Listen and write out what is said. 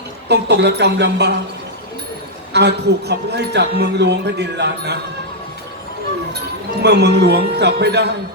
ต้องตกระกำลำบาก อาจถูกขับไล่จากเมืองหลวงแผ่นดินล้านนา เมื่อเมืองหลวงจับไม่ได้